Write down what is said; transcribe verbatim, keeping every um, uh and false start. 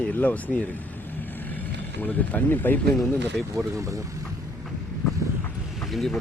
எல்லா வசதியும் இருக்குது. உங்களுக்கு தண்ணி பைப் லைன் வந்து இந்த பைப்பு போட்டுருக்கோம் பாருங்கள். கிண்டி போட்டு.